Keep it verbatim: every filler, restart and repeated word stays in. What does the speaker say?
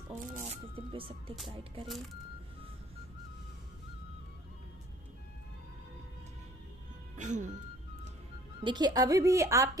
ओ आपकी दिव्य शक्ति गाइड करे। देखिए अभी भी आपके।